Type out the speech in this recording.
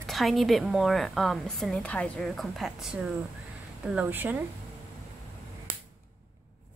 Tiny bit more sanitizer compared to the lotion.